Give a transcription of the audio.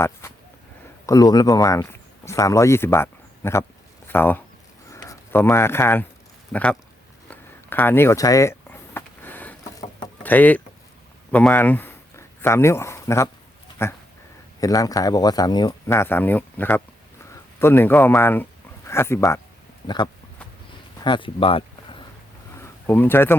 ท ก็รวมแล้วประมาณ 320 บาทนะครับ เสา ต่อมาคานนะครับ คานนี้ก็ใช้ ประมาณ 3 นิ้วนะครับนะ เห็นร้านขายบอกว่า 3 นิ้ว หน้า 3 นิ้วนะครับ ต้นหนึ่งก็ประมาณ 50 บาทนะครับ 50 บาท ผมใช้ทั้ง